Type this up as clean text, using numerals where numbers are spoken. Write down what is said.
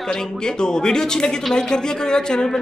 करेंगे। तो वीडियो अच्छी लगी तो लाइक कर दिया करो यार, चैनल पर।